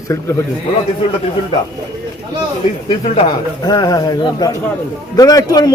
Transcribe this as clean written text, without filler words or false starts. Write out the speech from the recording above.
ত্রিশুলটা, ত্রিশুলটা, ত্রিশুলটা, হ্যাঁ। হ্যাঁ হ্যাঁ হ্যাঁ, দাদা একটু।